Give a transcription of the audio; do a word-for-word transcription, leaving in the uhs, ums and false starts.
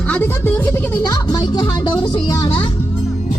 അധികം ദീർഘിപ്പിക്കുന്നില്ല, mic hand over ചെയ്യാണ്.